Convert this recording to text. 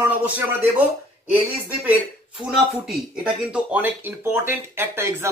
অবশ্যই আমরা দেব। এলিস দ্বীপের ফুনাফুটি, এটা কিন্তু অনেক ইম্পর্টেন্ট একটা এক্সাম।